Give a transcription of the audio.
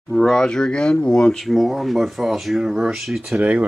Roger again, once more, Mudfossil University. Today